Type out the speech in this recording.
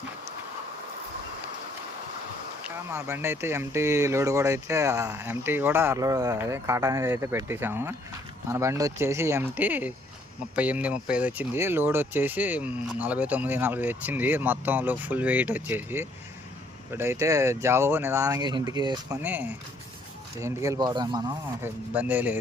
మన బండి అయితే ఎంటీ లోడ్ కూడా అయితే ఎంటీ కూడా అదే కాటా అనేది అయితే పెట్టేసాము. మన బండి వచ్చేసి ఎంటీ 38 35 వచ్చింది. లోడ్ వచ్చేసి 49 40 వచ్చింది. మొత్తం ఫుల్ వెయిట్ వచ్చేసి. ఇప్పుడైతే జాబు నిదానంగా ఇంటికి వేసుకొని ఇంటికి వెళ్ళిపోవడమే, మనం ఇబ్బంది లేదు.